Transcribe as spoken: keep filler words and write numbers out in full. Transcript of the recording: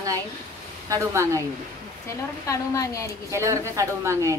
മാങ്ങായും കടുമാങ്ങായും ഇടും. ചിലവർക്ക് കടുമാങ്ങയായിരിക്കും, ചിലവർക്ക് കടുമാങ്ങ.